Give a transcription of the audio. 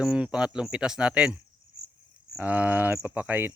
Yung pangatlong pitas natin. Ipapakita.